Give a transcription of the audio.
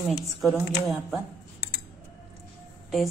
Mix करून घेऊया आपण. टेस्ट.